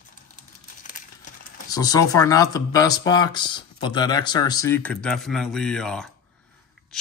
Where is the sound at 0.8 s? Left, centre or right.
Left.